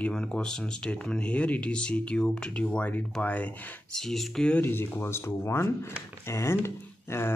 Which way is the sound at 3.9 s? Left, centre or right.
Centre.